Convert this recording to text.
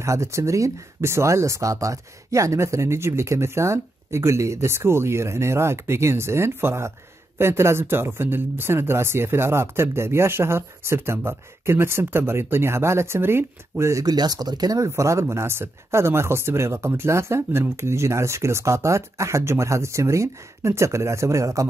هذا التمرين بسؤال الإسقاطات. يعني مثلا يجيب لي كمثال يقول لي the school year in Iraq begins in فراغ، فأنت لازم تعرف أن السنة الدراسية في العراق تبدأ بيا شهر؟ سبتمبر. كلمة سبتمبر يعطيني إياها بهذا التمرين ويقول لي أسقط الكلمة بالفراغ المناسب. هذا ما يخص تمرين رقم 3، من الممكن يجينا على شكل إسقاطات أحد جمل هذا التمرين. ننتقل إلى تمرين رقم.